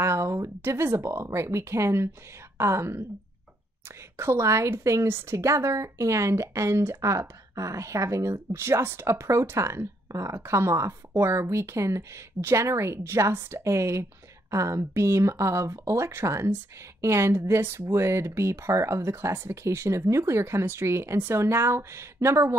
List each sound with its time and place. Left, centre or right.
0.0 s speech: right
4.2 s speech: right
8.5 s speech: right